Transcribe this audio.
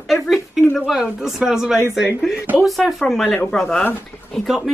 Everything in the world that smells amazing. Also from my little brother, he got me